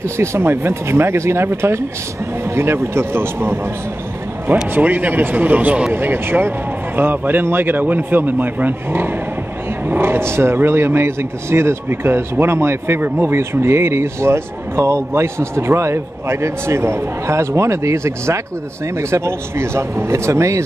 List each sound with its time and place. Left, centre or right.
0.2 s speech: right
4.7 s speech: right
5.9 s a man's voice: right